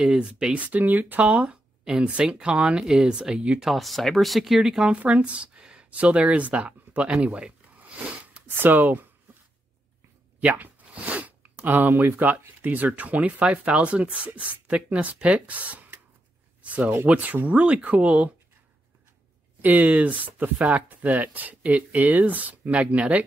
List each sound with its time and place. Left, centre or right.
0.0 s speech: centre
3.7 s speech: centre
4.9 s speech: right
7.3 s a sound: right
8.5 s speech: right
10.4 s speech: right
19.6 s speech: right